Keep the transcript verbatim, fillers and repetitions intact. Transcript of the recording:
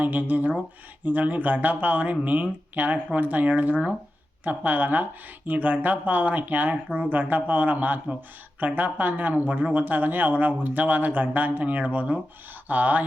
ಗೆದ್ದಿದ್ರು. ಇದರಲ್ಲಿ ಗಡ್ಡಪ್ಪ ಅವರೇ main character ಅಂತ ಹೇಳಿದ್ರು ತಪ್ಪಾಗಲ್ಲ. ಈ ಗಡ್ಡಪ್ಪ ಅವರ ಕ್ಯಾರೆಕ್ಟ್ರು, ಗಡ್ಡಪ್ಪ ಅವರ ಮಾತು, ಗಡ್ಡಪ್ಪ ಅಂದರೆ ನಮಗೆ ಮೊದಲು ಗೊತ್ತಾಗೋದೇ ಅವರ ಉದ್ದವಾದ ಗಡ್ಡ ಅಂತಲೇ ಹೇಳ್ಬೋದು. ಆ.